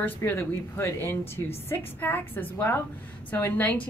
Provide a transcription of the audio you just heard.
First beer that we put into six packs as well. So in